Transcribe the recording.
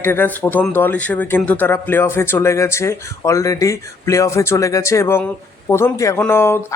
Titans প্রথম দল হিসেবে কিন্তু তারা প্লে অফে চলে গেছে, অলরেডি প্লে অফে চলে গেছে। এবং প্রথম কি এখনও